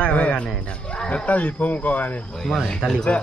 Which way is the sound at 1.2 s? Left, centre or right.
Left.